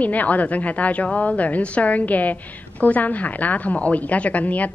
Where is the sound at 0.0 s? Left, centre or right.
Left.